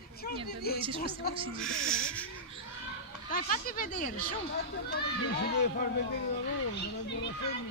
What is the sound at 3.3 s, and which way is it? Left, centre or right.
A child's voice, left.